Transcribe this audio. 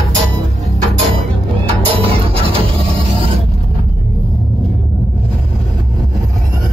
(no speech)